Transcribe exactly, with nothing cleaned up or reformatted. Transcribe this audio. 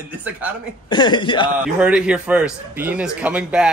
In this economy? Yeah. Uh, You heard it here first. Bean is coming back.